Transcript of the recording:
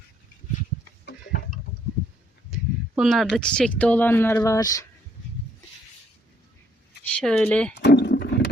Bunlar da çiçekte olanlar var. Şöyle.